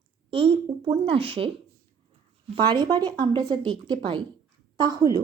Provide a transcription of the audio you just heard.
এই উপন্যাসে বারে বারে আমরা যা দেখতে পাই তা হলো।